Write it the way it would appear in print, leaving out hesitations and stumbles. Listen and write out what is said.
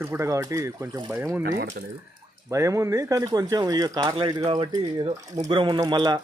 పూట కాబట్టి కొంచెం భయం ఉంది, కానీ కొంచెం ఇక కార్ లైట్ కాబట్టి ఏదో ముగ్గురం ఉన్నాం మళ్ళా.